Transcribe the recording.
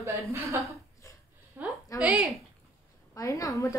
ब्यान्डमा। ए। होइन, म त।